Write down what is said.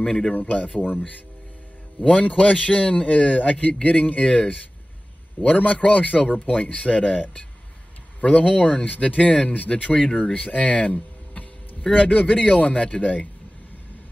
Many different platforms. One question I keep getting is, what are my crossover points set at? For the horns, the tins, the tweeters, and I figured I'd do a video on that today.